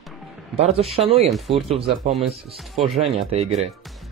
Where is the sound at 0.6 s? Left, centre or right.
Right.